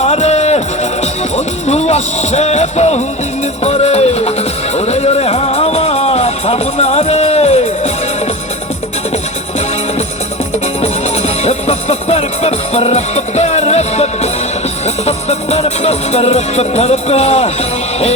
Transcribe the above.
রে, বন্ধু আসছে বহুদিন পরে, ওরে ওরে হাওয়া থামনা রে।